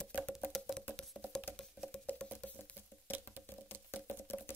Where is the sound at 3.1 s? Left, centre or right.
Left.